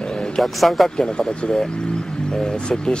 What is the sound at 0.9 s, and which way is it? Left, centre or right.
Speech, centre.